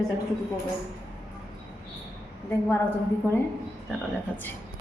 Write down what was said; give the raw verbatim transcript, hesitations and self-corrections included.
এতটুকু করবে। দেখবো আর একজন কী করে, তারা দেখাচ্ছি।